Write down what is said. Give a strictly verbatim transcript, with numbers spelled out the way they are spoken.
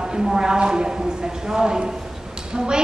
Immorality of homosexuality. The way